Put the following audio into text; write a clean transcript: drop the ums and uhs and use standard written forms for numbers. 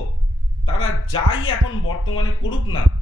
তারা যাই এখন বর্তমানে করুক না।